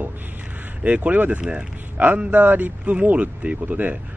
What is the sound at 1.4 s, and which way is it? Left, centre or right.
Speech, centre.